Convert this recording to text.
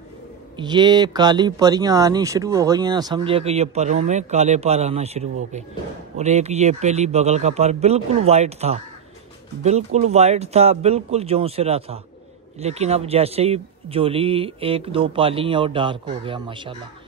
ये काली परियां आनी शुरू हो गई हैं ना, समझे कि ये परों में काले पर आना शुरू हो गए। और एक ये पहली बगल का पर बिल्कुल वाइट था, बिल्कुल वाइट था, बिल्कुल जौसरा था, लेकिन अब जैसे ही झोली एक दो पाली और डार्क हो गया माशाल्लाह।